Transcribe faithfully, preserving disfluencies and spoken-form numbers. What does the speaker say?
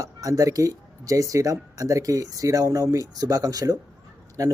అందరికీ జై శ్రీరామ్. అందరికీ శ్రీరామనవమి శుభాకాంక్షలు. నన్ను.